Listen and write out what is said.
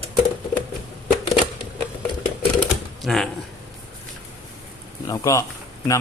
นะ เราก็นำ